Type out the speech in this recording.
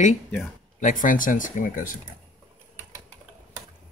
Yeah. Like, for instance, give me a second.